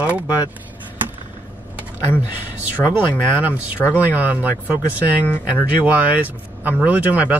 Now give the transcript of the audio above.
But I'm struggling, man. I'm struggling on like focusing energy-wise. I'm really doing my best.